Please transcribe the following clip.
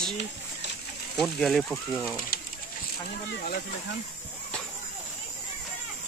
ক'ত গেলি পকী? ভাঙি পালি ভাল আছিল এখন।